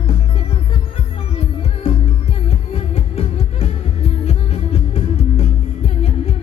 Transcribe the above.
เสียงสั่งมันลงเยอะเยอะเยอะเยอะเยอะเยอะเยอะเยอะเยอะเยอะเยอะเยอะ